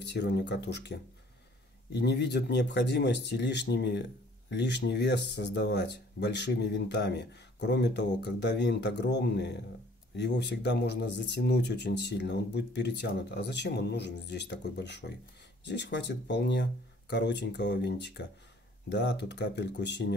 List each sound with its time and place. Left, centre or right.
0.0 s speech: left